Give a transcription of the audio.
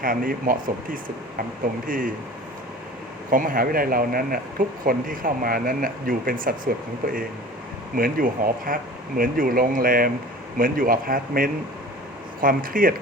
คารนี้เหมาะสมที่สุดตรงที่ ของมหาวิทยาลัยเรานั้นทุกคนที่เข้ามานั้นอยู่เป็นสัดส่วนของตัวเอง เหมือนอยู่หอพัก เหมือนอยู่โรงแรม เหมือนอยู่อพาร์ตเมนต์ ความเครียด